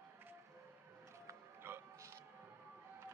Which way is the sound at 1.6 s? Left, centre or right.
Right.